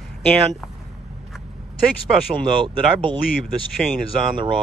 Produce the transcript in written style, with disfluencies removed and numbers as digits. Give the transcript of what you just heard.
And take special note that I believe this chain is on the wrong